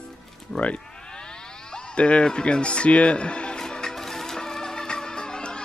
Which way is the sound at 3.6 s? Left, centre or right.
Centre.